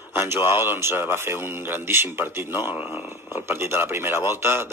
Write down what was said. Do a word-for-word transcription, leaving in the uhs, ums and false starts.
En Joao, doncs, va fer un grandíssim partit, no? El, el partit de la primera volta.